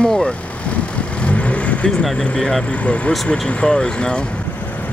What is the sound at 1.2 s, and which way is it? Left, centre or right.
Vehicle, left.